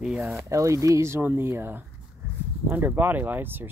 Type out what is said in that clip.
The LEDs on the underbody lights are